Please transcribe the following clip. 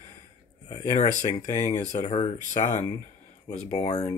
Interesting thing is that her son was born.